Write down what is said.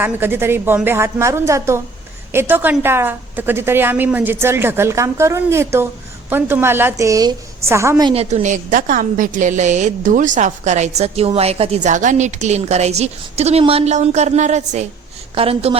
आम्ही कधीतरी बॉम्बे हात मारून जातो, येतो कंटाळा तर कधीतरी आम्ही म्हणजे चल ढकल काम करून घेतो. पण तुम्हाला ते 6 महिन्यातून एकदा काम भेटलेलं आहे, धूळ साफ करायचं किंवा एखादी जागा नीट क्लीन करायची, ती तुम्ही मन लावून करणारच आहे, कारण तुम्हाला.